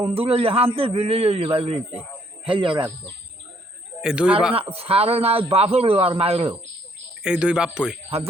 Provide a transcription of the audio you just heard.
বন্ধু লইলে হানতে বিলে লইলে বাইরে হেলে রাখবো। এই দুই সারে না বাপেরও আর মায়েরও। এই দুই বাপ্পই।